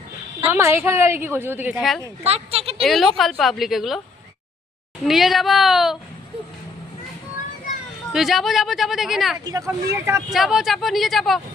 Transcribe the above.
মামা এখানে দাঁড়িয়ে কি করছিস? ওদিকে খেল। বাচ্চাকে। এগুলো লোকাল পাবলিক, এগুলো নিয়ে যাবো। তুই যাবো যাবো যাবো, দেখি না। কিরকম নিয়ে চাপো চাপো, নিয়ে চাপো।